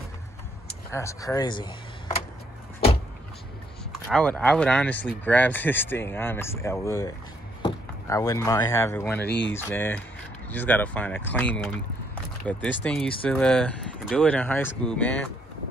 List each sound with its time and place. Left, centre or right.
0.9 s speech: centre
4.1 s speech: centre
9.2 s speech: left
9.5 s speech: centre